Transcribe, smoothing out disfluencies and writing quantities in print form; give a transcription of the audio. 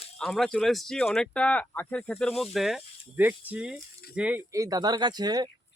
আমরা চলে এসেছি অনেকটা আখের ক্ষেতের মধ্যে, দেখছি যে এই দাদার কাছে।